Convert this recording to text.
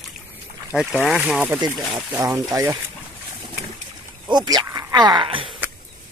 Ay, ito na mga kapatid, at ahon tayo. Upya!